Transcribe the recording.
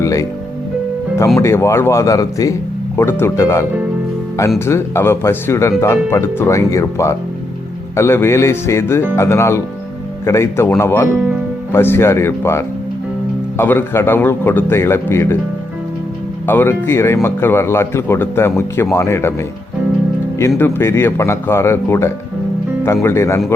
இல்லை. தம்முடைய வாழ்வாதாரத்தை கொடுத்து விட்டதால் அன்று அவர் பசியுடன் தான் படுத்துறங்கியிருப்பார். அல்ல வேலை செய்து அதனால் கிடைத்த உணவால் பசியாறியிருப்பார். அவருக்கு கடவுள் கொடுத்த இழப்பீடு அவருக்கு இறைமக்கள் வரலாற்றில் கொடுத்த முக்கியமான இடமே. இன்றும் பெரிய பணக்காரர் கூட தங்களுடைய நன்கொடை.